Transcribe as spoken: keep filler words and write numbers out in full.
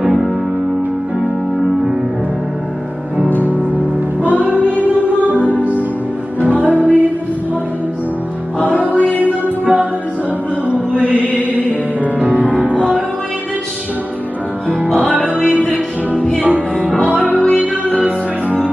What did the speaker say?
Are we the mothers? Are we the fathers? Are we the brothers of the wind? Are we the children? Are we the kingpin? Are we the losers who